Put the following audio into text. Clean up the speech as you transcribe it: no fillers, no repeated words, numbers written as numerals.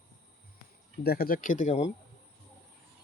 দেখা যাক খেতে কেমন।